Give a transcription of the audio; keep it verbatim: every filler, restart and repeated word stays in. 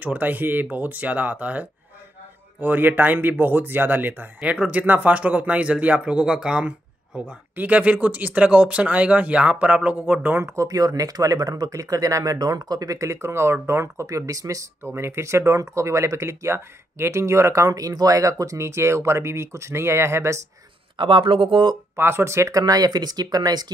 छोड़ता है, ये बहुत ज़्यादा आता है और ये टाइम भी बहुत ज़्यादा लेता है। नेटवर्क जितना फास्ट होगा उतना ही जल्दी आप लोगों का काम होगा। ठीक है, फिर कुछ इस तरह का ऑप्शन आएगा। यहाँ पर आप लोगों को don't copy और नेक्स्ट वाले बटन पर क्लिक कर देना है। मैं don't copy पे क्लिक करूँगा और don't copy और डिसमिस, तो मैंने फिर से don't copy वाले पे क्लिक किया। Getting your account info आएगा, कुछ नीचे ऊपर अभी भी कुछ नहीं आया है बस। अब आप लोगों को पासवर्ड सेट करना है या फिर स्किप करना है। स्किप।